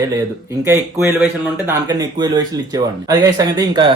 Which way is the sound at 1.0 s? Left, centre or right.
Centre.